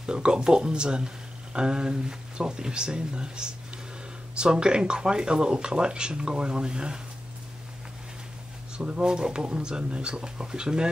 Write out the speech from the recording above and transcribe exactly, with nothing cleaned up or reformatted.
that have got buttons in. Um, I don't think you've seen this. So I'm getting quite a little collection going on here. So they've all got buttons in these little pockets. We may